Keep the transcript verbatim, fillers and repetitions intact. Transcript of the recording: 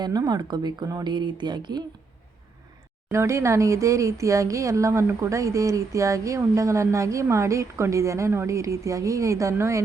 ಮಾಡ್ಕೋಬೇಕು. ನೋಡಿ, ಈ ರೀತಿಯಾಗಿ. ನೋಡಿ, ನಾನು ಇದೇ ರೀತಿಯಾಗಿ ಎಲ್ಲವನ್ನು ಕೂಡ ಇದೇ ರೀತಿಯಾಗಿ ಉಂಡೆಗಳನ್ನಾಗಿ ಮಾಡಿ ಇಟ್ಕೊಂಡಿದ್ದೇನೆ. ನೋಡಿ, ಈ ರೀತಿಯಾಗಿ. ಈಗ ಇದನ್ನು.